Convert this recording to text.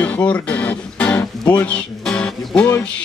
Органов больше и больше.